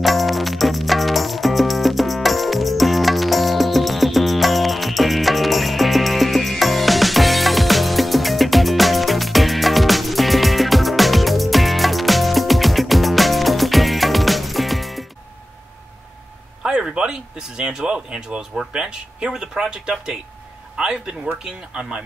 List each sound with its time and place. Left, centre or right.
0.0 s music: centre
16.6 s a sound: centre
18.7 s speech: centre